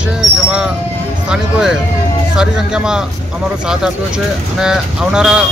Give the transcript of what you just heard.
છે, જેમાં સ્થાનિકોએ સારી સંખ્યામાં અમારો સાથ આપ્યો છે અને આવનારા.